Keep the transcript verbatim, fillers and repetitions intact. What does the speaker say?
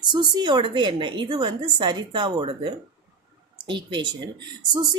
சுசியோடது என்ன? இது வந்து சரிதாவோடது ஈக்குவேஷன். சுசி.